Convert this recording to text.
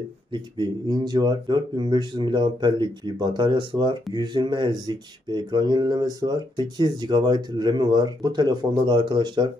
bir inci var. 4500 mAh'lik bir bataryası var. 120 Hz'lik bir ekran yenilemesi var. 8 GB RAM'i var. Bu telefonda da arkadaşlar.